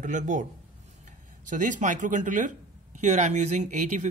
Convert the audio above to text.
Board. So this microcontroller, here I am using